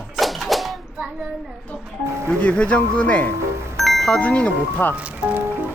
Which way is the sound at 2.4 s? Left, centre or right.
Left.